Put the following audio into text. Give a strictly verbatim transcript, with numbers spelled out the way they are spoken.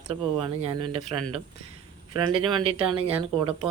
പോവുകയാണ് ഞാനും എന്റെ ഫ്രണ്ടും. ഫ്രണ്ടിന് വേണ്ടിയിട്ടാണ് ഞാൻ കൂടെ.